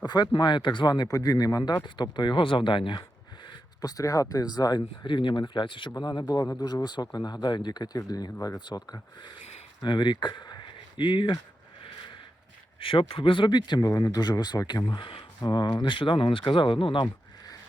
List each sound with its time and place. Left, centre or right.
0.0 s speech: left
0.3 s speech: left
1.8 s speech: left
3.8 s speech: left
5.0 s speech: left
6.0 s speech: left
8.6 s speech: left
9.8 s speech: left
12.8 s speech: left
14.8 s speech: left
15.4 s speech: left